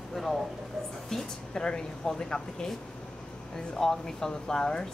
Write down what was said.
Little feet that are going to be holding up the cake. And this is all going to be filled with flowers.